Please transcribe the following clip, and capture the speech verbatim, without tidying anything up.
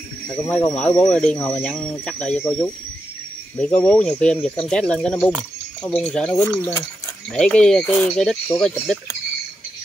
Có mấy con mở bố ra điên hồi mà nhận chắc lại cho cô chú. Bị có bố nhiều khi em giật em test lên cái nó bung, nó bung sợ nó quýnh để cái cái cái đít của cái chụp đít.